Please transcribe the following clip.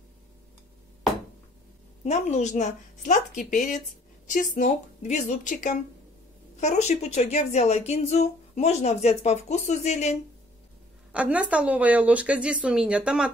Нам нужно сладкий перец, чеснок, 2 зубчика. Хороший пучок я взяла кинзу, можно взять по вкусу зелень. 1 столовая ложка здесь у меня томатного.